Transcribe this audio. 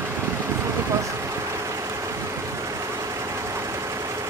Faut que je passe.